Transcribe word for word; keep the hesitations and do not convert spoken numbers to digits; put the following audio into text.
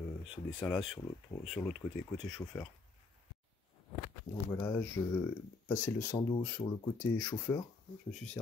Ce dessin-là sur l'autre, sur l'autre côté, côté chauffeur. Donc voilà, je passais le sandow sur le côté chauffeur. Je me suis servi.